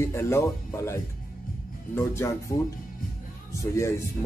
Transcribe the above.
A lot, but like no junk food. So yeah, it's.